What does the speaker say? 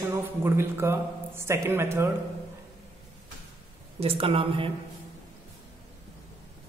Of goodwill का second method, जिसका नाम है।